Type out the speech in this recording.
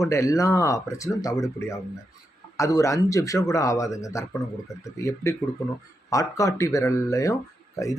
கொண்ட எல்லா பிரச்சனையும் தவிடுபடி ஆகுங்க. அது ஒரு 5 நிமிஷம் கூட ஆகாதுங்க தர்ப்பணம் கொடுக்கறதுக்கு. எப்படி கொடுக்கணும்? ஆட்காட்டி விரல்லையும்.